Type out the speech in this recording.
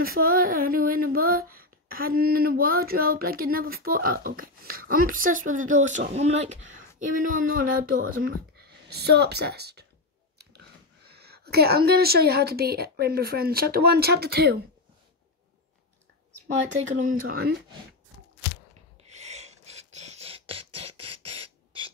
Hiding in the wardrobe like you never thought. Oh, okay. I'm obsessed with the door song. I'm like, even though I'm not allowed doors, I'm like so obsessed. Okay, I'm gonna show you how to beat Rainbow Friends Chapter 1, Chapter 2. This might take a long time.